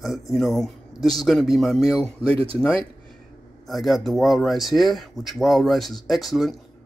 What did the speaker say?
You know, this is going to be my meal later tonight. I got the wild rice here, which wild rice is excellent.